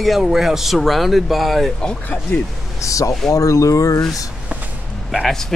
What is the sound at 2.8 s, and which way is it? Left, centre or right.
Speech, left.